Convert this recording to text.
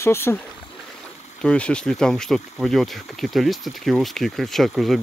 То есть, если там что-то попадет, какие-то листья такие узкие, крыльчатку.